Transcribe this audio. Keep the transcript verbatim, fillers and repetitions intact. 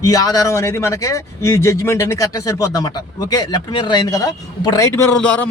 ఈ ఆధారం అనేది మనకి ఈ జడ్జిమెంట్ అనేది కరెక్ట్గా సరిపోద్ది అన్నమాట. Okay, left mirror అయింది కదా, ఇప్పుడు రైట్ మిర్రర్ ద్వారా.